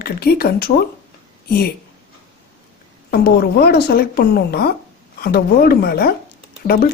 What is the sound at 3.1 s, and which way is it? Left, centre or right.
A woman's voice, left.